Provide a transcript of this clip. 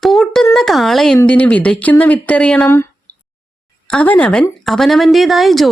പൂട്ടുന്ന കാള എന്തിനു വിതയ്ക്കുന്ന വിത്തെറിയണം? അവനവൻ അവനവന്റേതായ.